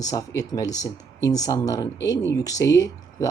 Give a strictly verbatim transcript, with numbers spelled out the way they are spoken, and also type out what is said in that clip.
İnsaf etmelisin. İnsanların en yükseği ve